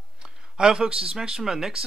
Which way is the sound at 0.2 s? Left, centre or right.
Right.